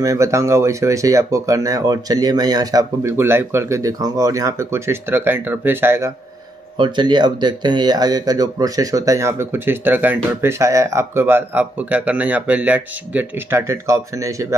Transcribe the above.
मैं बताऊंगा वैसे वैसे ही आपको करना है। और चलिए मैं यहाँ से आपको बिल्कुल लाइव करके दिखाऊंगा। और यहाँ पे कुछ इस तरह का इंटरफेस आएगा। और चलिए अब देखते हैं ये आगे का जो प्रोसेस होता है। यहाँ पे कुछ इस तरह का इंटरफेस आया है। आपके बाद आपको क्या करना है, यहाँ पे let's get started का ऑप्शन है, इसे पे।